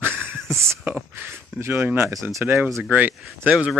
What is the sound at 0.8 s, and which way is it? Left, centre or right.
Speech, right.